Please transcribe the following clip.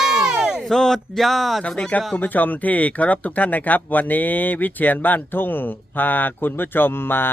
สุดยอด สวัสดีครับคุณผู้ชมที่เคารพทุกท่านนะครับ วันนี้วิเชียรบ้านทุ่งพาคุณผู้ชมมา